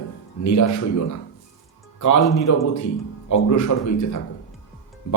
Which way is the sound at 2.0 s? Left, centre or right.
Left.